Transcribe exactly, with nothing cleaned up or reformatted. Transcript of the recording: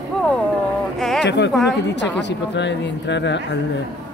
È C'è qualcuno che dice che si potrà rientrare al